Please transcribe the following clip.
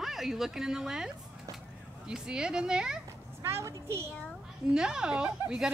Are you looking in the lens? Do you see it in there? Smile with your teeth. No. We got.